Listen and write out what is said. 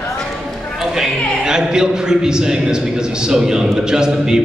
Okay, I feel creepy saying this because he's so young, but Justin Bieber.